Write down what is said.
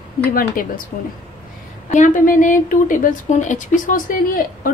ये 1 टेबलस्पून है। यहाँ पे मैंने 2 tablespoon HP sauce ले लिए और